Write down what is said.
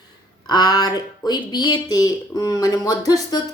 আর ওই বিয়েতে মানে মধ্যস্থ।